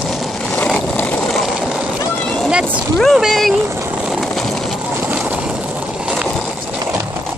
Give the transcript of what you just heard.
Let's grooving!